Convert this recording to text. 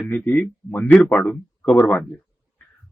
त्यांनी ती मंदिर पाडून कबर बांधली.